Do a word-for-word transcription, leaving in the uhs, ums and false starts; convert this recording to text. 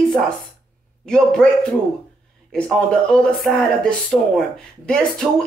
Jesus. Your breakthrough is on the other side of this storm. This too.